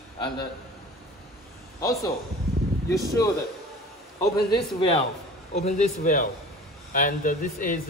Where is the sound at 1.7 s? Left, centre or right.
Centre.